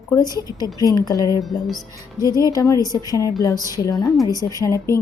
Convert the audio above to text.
করেছি একটা গ্রিন কালারের ব্লাউজ। যদিও এটা আমার রিসেপশনের ব্লাউজ ছিল না, আমার রিসেপশানে পিঙ্ক।